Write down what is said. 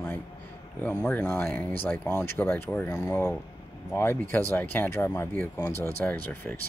Like, dude, I'm working on it. And he's like, why don't you go back to work? I'm well, why? Because I can't drive my vehicle until the tags are fixed.